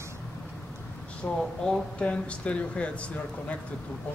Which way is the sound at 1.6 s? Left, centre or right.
Centre.